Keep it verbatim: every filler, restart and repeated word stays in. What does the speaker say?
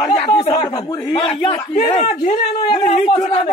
मुरही बिना घिरे ना एकरा।